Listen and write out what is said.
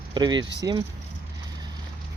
Привіт всім!